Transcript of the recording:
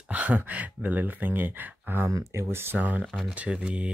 The little thingy, it was sewn onto the